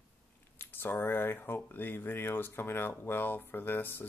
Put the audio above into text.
Sorry, I hope the video is coming out well for this.